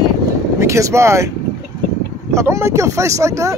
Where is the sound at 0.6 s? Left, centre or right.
Right.